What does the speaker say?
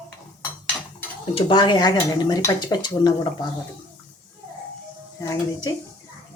కొంచెం బాగా ఏగాలండి, మరి పచ్చి పచ్చి ఉన్నా కూడా బాగోదు. ఏగనిచ్చి.